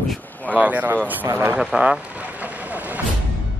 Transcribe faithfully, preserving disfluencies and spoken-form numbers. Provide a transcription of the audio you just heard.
Olha lá, a galera lá com a galera já tá.